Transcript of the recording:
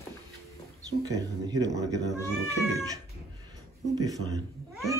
It's okay, honey. He didn't want to get out of his little cage. He'll be fine.